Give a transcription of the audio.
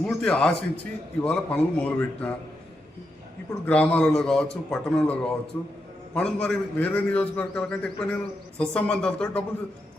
పూర్తి ఆశించి ఇవాళ పనులు మొదలుపెట్టిన. ఇప్పుడు గ్రామాలలో కావచ్చు, పట్టణంలో కావచ్చు, పనులు మరి వేరే నియోజకవర్గాల కంటే ఎక్కువ నేను సత్సంబంధాలతో డబ్బులు.